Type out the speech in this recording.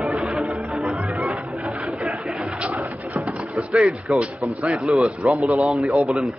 The stagecoach from St. Louis rumbled along the Overland